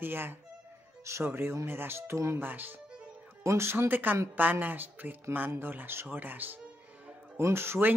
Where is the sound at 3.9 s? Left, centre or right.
Right.